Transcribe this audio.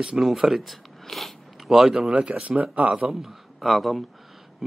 اسم المنفرد. وأيضا هناك أسماء أعظم.